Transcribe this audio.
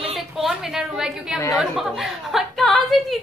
में से कौन विनर हुआ है, क्योंकि हम दोनों कहाँ से जीते।